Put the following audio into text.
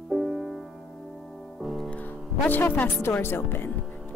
Watch how fast the doors open.